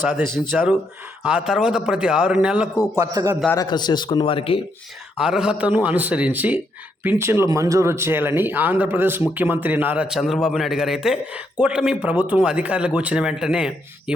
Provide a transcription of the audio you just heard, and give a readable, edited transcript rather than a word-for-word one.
ఆదేశించారు. ఆ తర్వాత ప్రతి 6 నెలలకు కొత్తగా దరఖాస్తు చేసుకున్న వారికి అర్హతను అనుసరించి పింఛన్లు మంజూరు చేయాలని ఆంధ్రప్రదేశ్ ముఖ్యమంత్రి నారా చంద్రబాబు నాయుడు గారు అయితే కూటమి ప్రభుత్వం అధికారులకు వచ్చిన వెంటనే ఈ